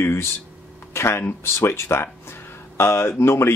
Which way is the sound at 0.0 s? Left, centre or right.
Left.